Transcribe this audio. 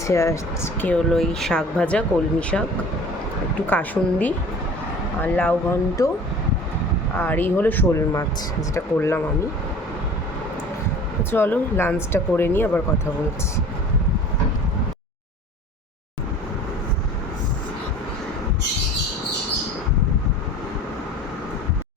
আজকে হলো এই শাক ভাজা, কলমি শাক, একটু কাসুন্দি আর লাউ ঘন্ট, আর এই হলো শোল মাছ যেটা করলাম আমি। চলো লাঞ্চটা করে নিয়ে আবার কথা বলছি।